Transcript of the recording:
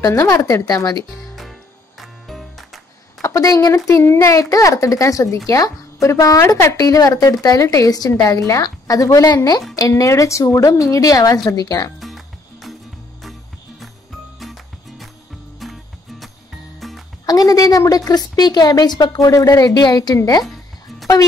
ഒന്ന് വറുത്തെടുത്താൽ മതി. അപ്പോൾ ഇത് ഇങ്ങനെ തിന്നായിട്ട് വറുത്തെടുക്കാൻ ശ്രദ്ധിക്കുക. ഒരുപാട് കട്ടിയിൽ വറുത്തെടുത്താൽ ടേസ്റ്റ് ഉണ്ടാകില്ല. അതുപോലെ തന്നെ എണ്ണയുടെ ചൂട് മീഡിയം ആവാൻ ശ്രദ്ധിക്കണം. അങ്ങനെ ദേ നമ്മുടെ ക്രിസ്പി ക്യാബേജ് പക്കോട ഇവിടെ റെഡി ആയിട്ടുണ്ട്. അപ്പോൾ